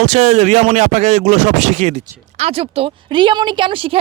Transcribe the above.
বলছে যে রিয়ামণি আপনাকে এগুলো সব শিখিয়ে দিচ্ছে। আজব তো, রিয়ামণি কেন শিখায়?